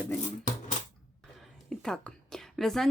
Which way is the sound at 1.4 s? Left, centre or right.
Centre.